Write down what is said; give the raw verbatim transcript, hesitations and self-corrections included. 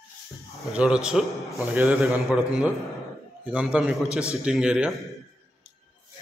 చూడొచ్చు, మనకి ఏదైతే కనపడుతుందో ఇదంతా మీకు వచ్చే సిట్టింగ్ ఏరియా.